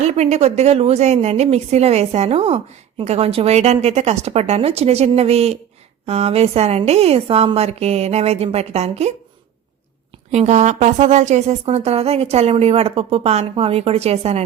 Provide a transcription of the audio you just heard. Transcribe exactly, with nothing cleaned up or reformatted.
పిండి కొద్దిగా లూజ్ అయిందండి, మిక్సీలో వేశాను. ఇంకా కొంచెం వేయడానికి అయితే కష్టపడ్డాను. చిన్న చిన్నవి వేసానండి స్వామివారికి నైవేద్యం పెట్టడానికి. ఇంకా ప్రసాదాలు చేసేసుకున్న తర్వాత ఇంకా చలిమిడి, వడపప్పు, పానకం అవి కూడా చేశానండి.